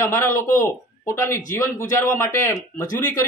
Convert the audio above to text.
અમારા લોકો પોતાની જીવન ગુજારવા માટે મજૂરી કરી.